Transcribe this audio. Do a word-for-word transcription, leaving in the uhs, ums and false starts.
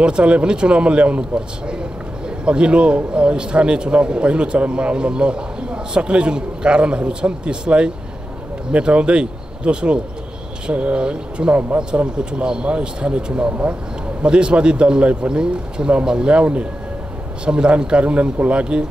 मोर्चालाई पनि चुनावमा ल्याउनु पर्छ। अघिल्लो स्थानीय चुनावको पहिलो चरणमा आउन नसक्ने जुन कारणहरू छन् त्यसलाई मेटाउँदै दोस्रो चुनावमा, चरणको चुनावमा, स्थानीय चुनावमा मधेसवादी दललाई पनि चुनावमा ल्याउने, संविधान कार्यान्वयनको लागि।